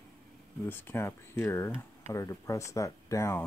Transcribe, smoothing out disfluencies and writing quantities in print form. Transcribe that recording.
This cap here, how to depress that down.